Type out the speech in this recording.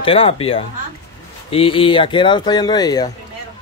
Terapia. Ajá. ¿Y a qué grado está yendo ella? Primero.